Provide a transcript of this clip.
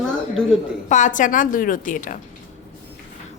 2 রতি। 5 আনা 2 রতি এটা।